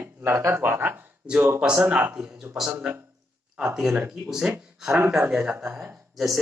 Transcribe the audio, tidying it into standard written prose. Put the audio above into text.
लड़का द्वारा जो पसंद आती है लड़की, उसे हरण कर लिया जाता है। जैसे।